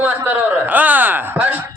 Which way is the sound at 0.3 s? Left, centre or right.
Right.